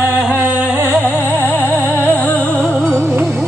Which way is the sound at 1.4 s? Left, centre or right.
Left.